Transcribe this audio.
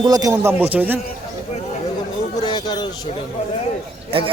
গুলো কেমন দাম বলছে ভাইজান? উপরে 1100 টাকা।